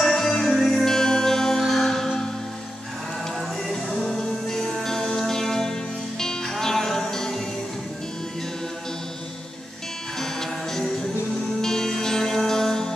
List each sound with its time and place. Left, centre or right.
0.0 s music: centre
3.7 s music: centre
10.1 s music: centre